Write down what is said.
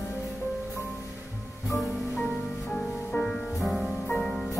(no speech)